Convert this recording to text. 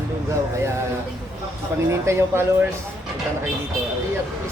Lugaw. Kaya kung hinihintay nyo followers, punta na kayo dito. At